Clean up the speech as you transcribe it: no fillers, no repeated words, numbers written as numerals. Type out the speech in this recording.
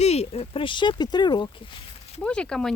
Прищепі 3 роки. Боже, яка.